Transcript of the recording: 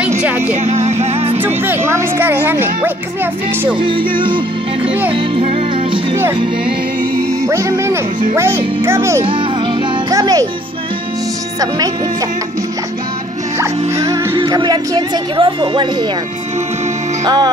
Jacket. It's too big. Mommy's got to hem it. Wait, come here, I'll fix you. Come here. Come here. Wait a minute. Wait, Gummy. Gummy. She's a maniac. Gummy, I can't take it off with one hand. Oh.